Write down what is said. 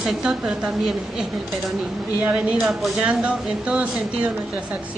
Sector, pero también es del peronismo y ha venido apoyando en todo sentido nuestras acciones.